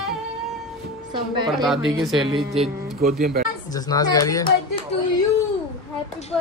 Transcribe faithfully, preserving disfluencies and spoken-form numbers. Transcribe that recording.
सब बैठे। पर दादी की सहेली जे गोदी में बैठ जसनाज कह रही है। To you happy.